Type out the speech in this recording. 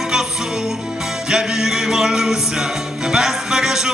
Косу, я вірю й молюся, тебе збережу.